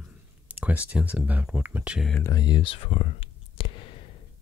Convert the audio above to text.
Questions about what material I use for.